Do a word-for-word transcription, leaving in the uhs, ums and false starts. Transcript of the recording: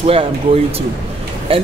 Where I'm going to. And